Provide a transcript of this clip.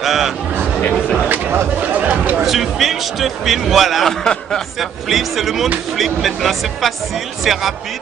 Tu me filmes, je te filme, voilà. C'est flip, c'est le monde flip maintenant, c'est facile, c'est rapide.